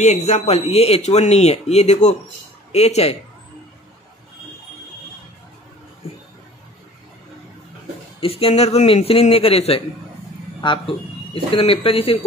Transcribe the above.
ये एग्जाम्पल, ये H1 नहीं है, ये देखो H है, इसके अंदर तो मेंशन ही नहीं करे सर आपको। इसके अंदर मेप्राजिसिन।